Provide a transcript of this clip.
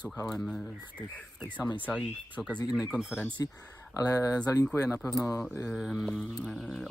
Słuchałem w tej samej sali przy okazji innej konferencji, ale zalinkuję na pewno.